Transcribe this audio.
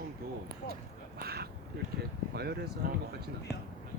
도 막 이렇게 과열해서 하는 것 같진 않고.